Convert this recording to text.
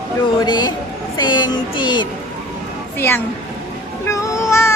ดูดิเซงจีด เสียง รู้ว่า